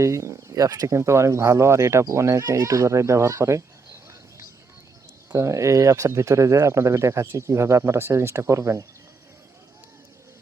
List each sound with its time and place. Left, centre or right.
0.0 s speech: right
0.9 s speech: right
5.3 s speech: right